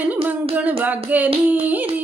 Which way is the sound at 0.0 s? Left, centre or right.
Right.